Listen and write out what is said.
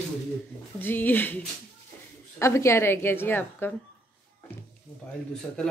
जी। अब क्या रह गया जी आपका? मोबाइल दूसरा।